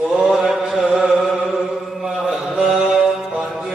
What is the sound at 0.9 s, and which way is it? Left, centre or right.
Chant, right.